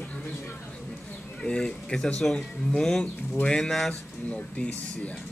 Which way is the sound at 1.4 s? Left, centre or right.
Centre.